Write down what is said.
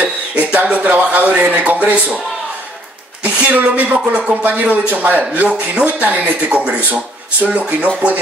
Están los trabajadores en el Congreso. Dijeron lo mismo con los compañeros de Chos Malal. Los que no están en este Congreso son los que no pueden.